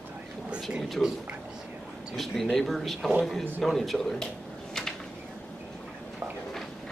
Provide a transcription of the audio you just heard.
You two used to be neighbors. How long have you known each other?